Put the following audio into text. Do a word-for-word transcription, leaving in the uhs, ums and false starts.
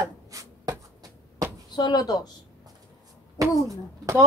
Solo dos. Uno, dos.